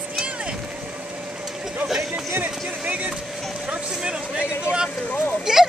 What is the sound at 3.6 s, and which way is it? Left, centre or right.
Vehicle, centre.